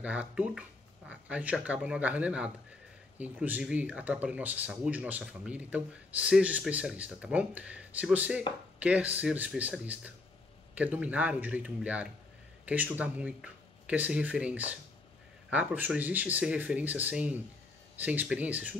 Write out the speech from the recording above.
Agarrar tudo, a gente acaba não agarrando em nada. Inclusive atrapalhando nossa saúde, nossa família. Então, seja especialista, tá bom? Se você quer ser especialista, quer dominar o direito imobiliário, quer estudar muito, quer ser referência. Ah, professor, existe ser referência sem experiência? Isso